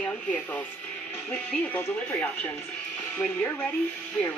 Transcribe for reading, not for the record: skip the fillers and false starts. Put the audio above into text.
Owned vehicles with vehicle delivery options. When you're ready, we're